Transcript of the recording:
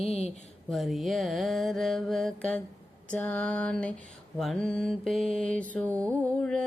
வரியரவ கச்சானை வன்பேய் சூழ.